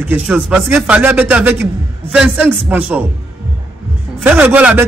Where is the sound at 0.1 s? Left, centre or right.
Centre.